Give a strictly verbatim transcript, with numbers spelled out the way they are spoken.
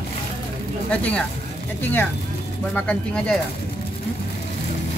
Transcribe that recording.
Ya Cing ya? Ya Cing ya? Buat makan Cing aja ya? Hmm?